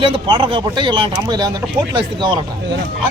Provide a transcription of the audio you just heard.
పడరు కాబట్టి ఇలాంటి అమ్మాయిలు ఏంటంటే కోట్లు ఆస్తి కావాలట.